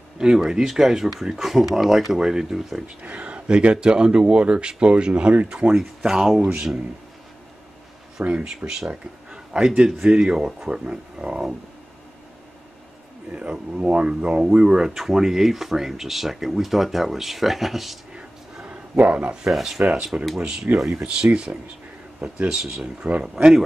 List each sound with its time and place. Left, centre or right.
0.2 s speech: centre
3.0 s speech: right
5.8 s speech: centre
8.2 s speech: centre
13.5 s speech: right; by 17.9 s centre
18.1 s a sound: right
19.5 s speech: centre
20.9 s speech: right
22.5 s speech: centre